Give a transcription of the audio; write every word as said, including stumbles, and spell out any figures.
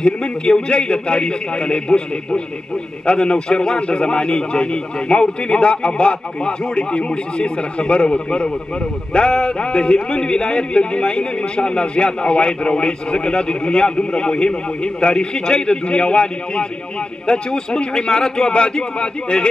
هلمند کې یو ځای د تاریخي قلعه بست، دا د نوشیروان د زمانې ځای، ما ورته ویلي دا آباد کړئ، جوړ کړئ، موسسې سره خبره وکړئ. دا د هلمند ولایت تر نیمایي نه ان شاء الله زیات عواید راوړی شي، ځکه دا د دنیا دومره مهم تاریخي ځای د دنیاوالي پیژني. دا چې اوس موږ عمارت او آبادي کړو، هغې.